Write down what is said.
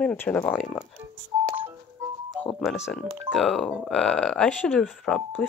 I'm gonna turn the volume up. Cold medicine. Go. I should have probably